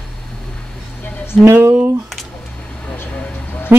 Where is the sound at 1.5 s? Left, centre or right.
Right.